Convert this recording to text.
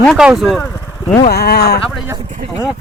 હું કહું છું, હું.